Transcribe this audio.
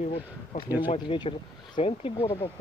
Вот поснимать вечер в центре города.